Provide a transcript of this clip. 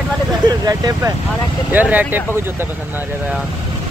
Red tape पे यार, red tape पे कोई जूता पसंद आ जाता यार।